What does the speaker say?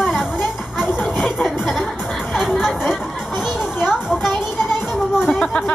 アラもね、あ、一緒に帰っちゃうのかな。帰ります。あ、いいですよ。お帰りいただいてももう大丈夫。